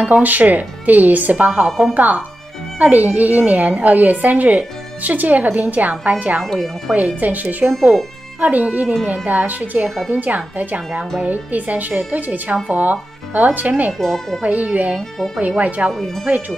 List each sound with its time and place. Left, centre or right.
0.0 s a woman's voice: right
6.4 s speech: centre
7.0 s a woman's voice: right
9.8 s speech: centre
10.1 s a woman's voice: right
13.9 s speech: centre
14.4 s a woman's voice: right
15.0 s speech: centre
15.4 s a woman's voice: right
15.9 s speech: centre
16.3 s a woman's voice: right